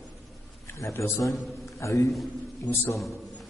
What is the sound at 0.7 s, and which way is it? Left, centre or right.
A man's voice, left.